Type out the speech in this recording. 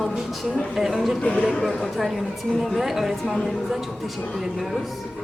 Aldığı için öncelikle Blackbird Otel yönetimine ve öğretmenlerimize çok teşekkür ediyoruz.